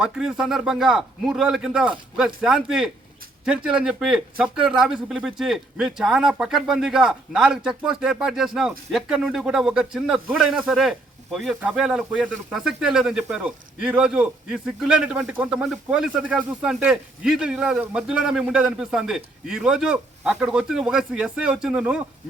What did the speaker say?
బక్రీద్ సందర్భంగా 3 రోజుల కింద ఒక శాంతి చర్చలని చెప్పి సబ్ కలెక్టర్ ఆఫీస్కి పిలిపించి మేము చాలా పకడ్బందీగా 4 చెక్ పోస్ట్ ఏర్పాటు చేసినాం. ఎక్కడి నుండి కూడా ఒక చిన్న దూడైనా సరే పోయే కబేళాలకు పోయేటువంటి ప్రసక్తే లేదని చెప్పారు. ఈ రోజు ఈ సిగ్గులేనటువంటి కొంతమంది పోలీస్ అధికారులు చూస్తా అంటే ఈ ఇలా మధ్యలోనే మేము ఉండేది అనిపిస్తుంది. ఈ రోజు అక్కడికి వచ్చింది ఒక ఎస్ఐ వచ్చిందను.